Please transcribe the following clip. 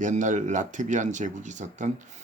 옛날 라트비안 제국이 있었던